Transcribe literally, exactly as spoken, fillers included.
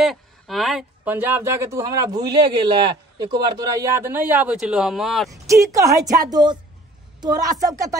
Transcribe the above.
आय पंजाब जाके तू हमरा भूले गेल, एको बार तोरा याद नहीं आबै छलो हमर। की कहै छै दोस्त, तोरा सबके तऽ।